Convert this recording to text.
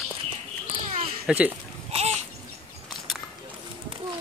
Cik.